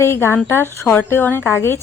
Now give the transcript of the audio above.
এই গানটার শর্টে অনেক আগেই।